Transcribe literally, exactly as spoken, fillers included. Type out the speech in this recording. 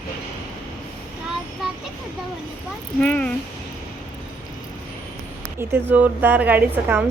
जाते खड्डा पण. हम्म. इथे जोरदार गाडीचं काम.